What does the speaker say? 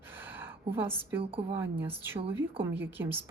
У вас спілкування з чоловіком якимсь.